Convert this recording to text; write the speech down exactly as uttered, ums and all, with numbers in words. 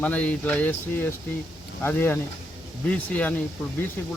మన ఇట్లా SC ST అది అని బీసీ అని ఇప్పుడు బీసీ కూడా.